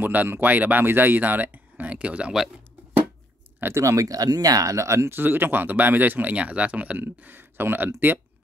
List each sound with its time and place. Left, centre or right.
0.0 s speech: right
3.7 s speech: right